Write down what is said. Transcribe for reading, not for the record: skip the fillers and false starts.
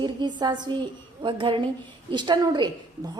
ಜೀರಿಗೆ ಸಾಸ್ವಿ ಒಗ್ಗರಣೆ ಇಷ್ಟ ನೋಡ್ರಿ.